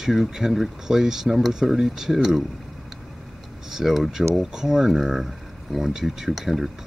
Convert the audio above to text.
Kendrick Place, number 32. So Joel Karner, 122 Kendrick